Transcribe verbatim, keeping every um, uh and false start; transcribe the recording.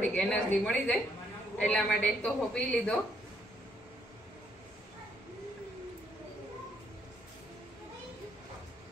થોડીક એનર્જી મળી જાય એટલા માટે એક તોહફો પી લીધો.